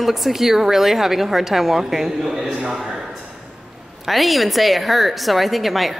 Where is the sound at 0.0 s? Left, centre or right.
Centre.